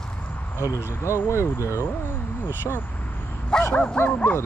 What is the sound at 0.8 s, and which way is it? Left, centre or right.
Speech, left.